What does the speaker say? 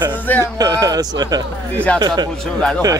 是这样吗？是，地下钻不出来都。